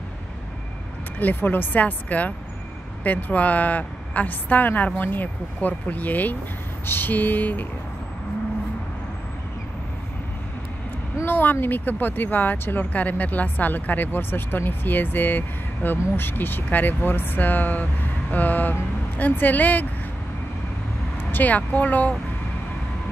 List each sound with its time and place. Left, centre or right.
1.2 s a woman's voice: left
11.2 s a sound: left
11.6 s a woman's voice: left
21.2 s speech: left